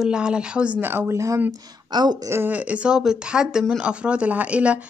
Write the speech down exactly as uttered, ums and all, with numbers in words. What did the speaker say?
على الحزن أو الهم أو إصابة حد من أفراد العائلة.